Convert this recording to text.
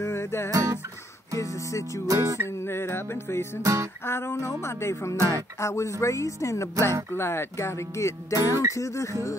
Paradise. Here's the situation that I've been facing. I don't know my day from night. I was raised in the black light. Gotta get down to the hood.